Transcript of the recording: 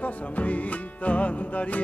Zambita andaría.